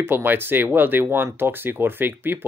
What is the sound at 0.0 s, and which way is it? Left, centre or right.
Speech, right.